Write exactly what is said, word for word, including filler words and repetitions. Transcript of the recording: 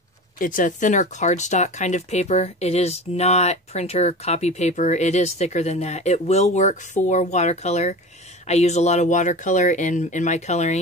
It's a thinner cardstock kind of paper. It is not printer copy paper. It is thicker than that. It will work for watercolor. I use a lot of watercolor in, in my coloring.